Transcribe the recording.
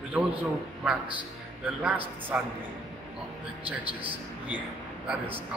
It also marks the last Sunday of the church's year. That is